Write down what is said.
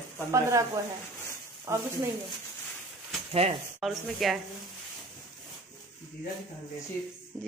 15 को है और कुछ नहीं है। और उसमें क्या है?